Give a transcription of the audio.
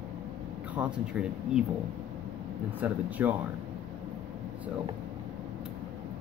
concentrated evil instead of a jar. So.